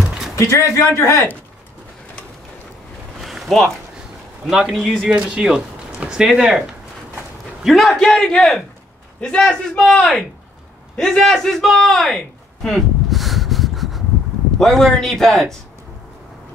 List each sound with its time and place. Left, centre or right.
0.4 s a man's voice: left
3.2 s a sound: centre
4.5 s a man's voice: centre
5.0 s a man's voice: centre
12.6 s a sound: centre
14.6 s a man's voice: centre